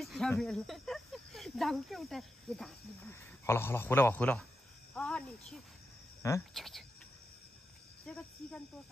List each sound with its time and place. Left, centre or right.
0.0 s speech: centre
8.0 s speech: centre